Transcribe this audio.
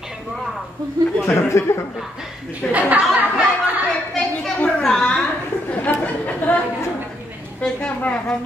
Camera. Okay, pei camera. Pei camera.